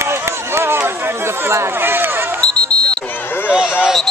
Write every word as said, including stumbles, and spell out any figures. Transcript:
The flag.